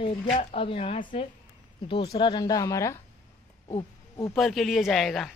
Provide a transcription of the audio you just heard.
Area. अब यहाँ से दूसरा डंडा हमारा ऊपर के लिए जाएगा।